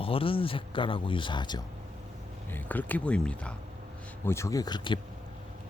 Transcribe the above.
어른 색깔하고 유사하죠. 예, 그렇게 보입니다. 저게 그렇게.